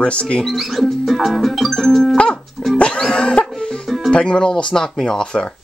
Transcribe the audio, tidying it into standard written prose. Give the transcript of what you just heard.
Risky. Ah! Penguin almost knocked me off there.